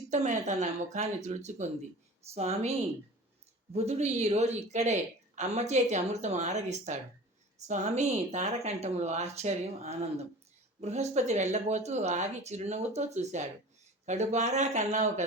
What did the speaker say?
విక్షిప్తమైన తన ముఖాన్ని తుడుచుకుంది. స్వామీ! బుధుడు ఈరోజు ఇక్కడే అమ్మచేతి అమృతం ఆరగిస్తాడు. స్వామీ! తారకంఠంలో ఆశ్చర్యం, ఆనందం. బృహస్పతి వెళ్ళబోతూ ఆగి చిరునవ్వుతో చూశాడు. కడుపారా కన్నావు కదా.